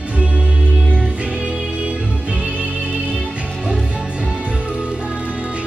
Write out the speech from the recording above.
Wir sind wir, unzertrennbar.